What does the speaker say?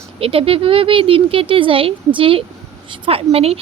এটা ভেবে ভেবেই দিন কেটে যায় যে মানে।